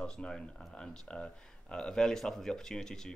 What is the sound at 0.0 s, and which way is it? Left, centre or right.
A man's voice, centre.